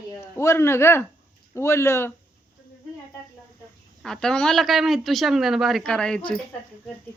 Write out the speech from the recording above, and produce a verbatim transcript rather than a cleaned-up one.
वरण ग ओल. तुम्ही भुया टाकलं होतं. आता मला काय माहित तू शेंगदाणा बारीक करायचं. खोट्यासारखं करते.